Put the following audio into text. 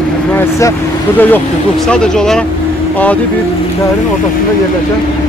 Müəssisə burada yoxdur. Bu sadəcə olaraq adi bir şəhərin ortasında yerləşən.